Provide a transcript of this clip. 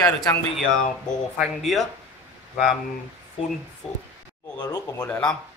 Xe được trang bị bộ phanh đĩa và full phụ bộ group của 105.